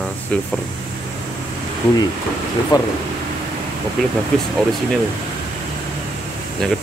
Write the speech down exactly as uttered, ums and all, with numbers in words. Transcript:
Silver, full silver, mobil bagus, orisinil. Yang kedua.